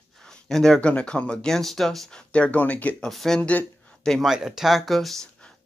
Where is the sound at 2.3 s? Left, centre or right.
Centre.